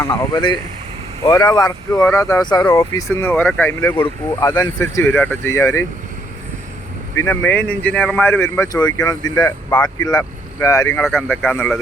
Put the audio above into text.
അവർ ഓരോ വർക്ക് ഓരോ ദിവസം അവർ ഓഫീസിൽ നിന്ന് ഓരോ ടൈമിൽ കൊടുക്കൂ, അതനുസരിച്ച് വരിക കേട്ടോ ചെയ്യുക അവർ. പിന്നെ മെയിൻ എഞ്ചിനീയർമാർ വരുമ്പോൾ ചോദിക്കണം ഇതിന്റെ ബാക്കിയുള്ള കാര്യങ്ങളൊക്കെ എന്തൊക്കെയാണെന്നുള്ളത്.